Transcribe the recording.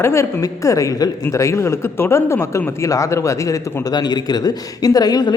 வரவேற்பு மிக்க ரயில்கள். இந்த ரயில்களுக்கு தொடர்ந்து மக்கள் மத்தியில் ஆதரவு அதிகரித்து கொண்டுதான் இருக்கிறது. இந்த ரயில்களை